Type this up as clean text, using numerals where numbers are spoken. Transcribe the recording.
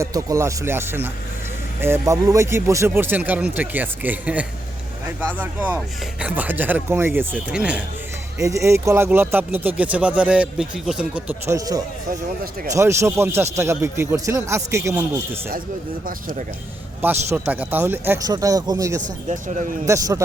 এত কলা আসলে আসে না। বাবলু ভাই কি বসে পড়ছেন, কারণটা কি আজকে? ভাই বাজার কম। বাজার কমে গেছে, তাই না? এই যে এই কলাগুলো তো আপনি তো গেছে বাজারে বিক্রি করছেন কত? 600? 650 টাকা। 650 টাকা বিক্রি করছিলেন, আজকে কেমন বলতেছে? আজকে 500 টাকা। 500 টাকা, তাহলে 100 টাকা কমে গেছে। 150 টাকা। 150।